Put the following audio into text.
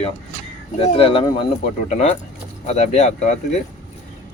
இந்த இடத்துல எல்லாமே மண் போட்டு விட்டோன்னா அது அப்படியே அடுத்த வாரத்துக்கு.